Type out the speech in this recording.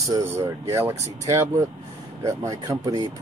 This is a Galaxy tablet that my company